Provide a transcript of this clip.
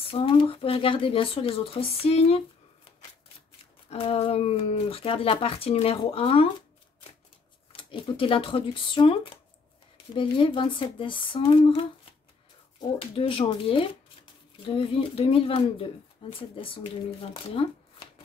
Décembre. Vous pouvez regarder bien sûr les autres signes. Regardez la partie numéro 1. Écoutez l'introduction. Bélier, 27 décembre au 2 janvier 2022. 27 décembre 2021.